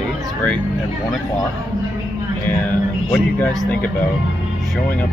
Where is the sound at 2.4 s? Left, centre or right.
Centre.